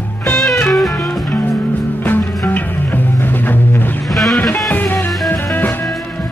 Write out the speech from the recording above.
(no speech)